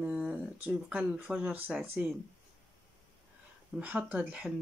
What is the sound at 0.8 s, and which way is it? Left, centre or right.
Speech, centre.